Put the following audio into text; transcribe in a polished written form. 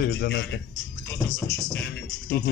Донаты. Кто-то запчастями, кто-то.